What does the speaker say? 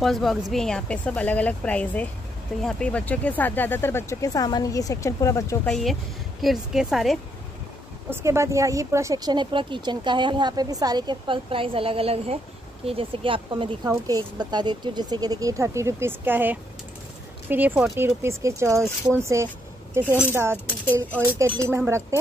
Box भी है यहाँ पे, सब अलग अलग प्राइस है। तो यहाँ पे बच्चों के साथ ज़्यादातर बच्चों के सामान, ये सेक्शन पूरा बच्चों का ही है, किड्स के सारे। उसके बाद यहाँ ये पूरा सेक्शन है, पूरा किचन का है। यहाँ पे भी सारे के प्राइस अलग अलग है कि जैसे कि आपको मैं दिखाऊँ कि एक बता देती हूँ, जैसे कि देखिए ये 30 रुपीज़ का है, फिर ये 40 रुपीज़ के स्पून से, जैसे हम तेल ऑयल केटली में हम रखते हैं।